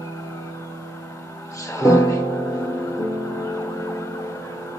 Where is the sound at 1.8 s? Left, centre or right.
Left.